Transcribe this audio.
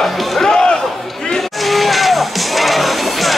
Разом!